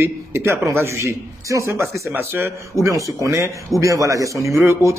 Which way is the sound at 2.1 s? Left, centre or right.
Right.